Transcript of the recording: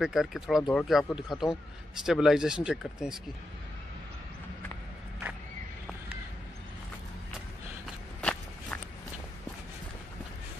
पे करके थोड़ा दौड़ के आपको दिखाता हूँ, स्टेबलाइजेशन चेक करते हैं इसकी।